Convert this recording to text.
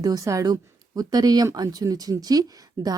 దోశాడు. ఉత్తరీయం అంచుని చించి.